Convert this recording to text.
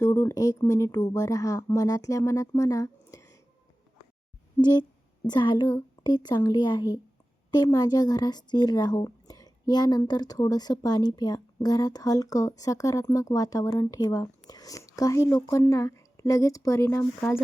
सोडून एक मिनिट उभं राहा. मनातल्या मनात म्हणा, जे झालं ते चांगले आहे. ते माझ्या घरात स्थिर राहो. यानंतर थोडंसं पाणी प्या. घरात हलकं, सकारात्मक वातावरण ठेवा. काही लोकांना लगेच परिणाम का?